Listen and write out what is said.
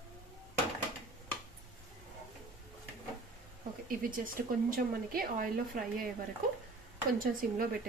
Okay, ఇవి just కొంచెం మనకి ఆయిల్లో ఫ్రై అయ్యే వరకు కొంచెం సిమ్లో పెట్టే.